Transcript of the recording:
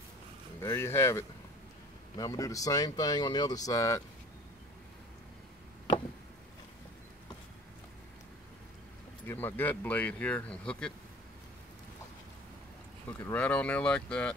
And there you have it. Now I'm going to do the same thing on the other side. Get my gut blade here and hook it. Hook it right on there like that.